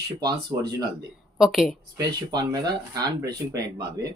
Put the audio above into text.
Chiffons original the. Space chiffon మీద hand brushing paint మాది.